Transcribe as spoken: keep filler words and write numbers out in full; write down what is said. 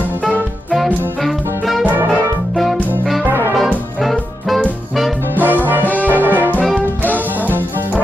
(no speech)